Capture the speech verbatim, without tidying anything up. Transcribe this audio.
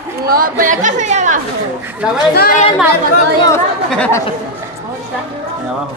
No, pues acá soy abajo. Todavía no, todavía no. Ahí abajo.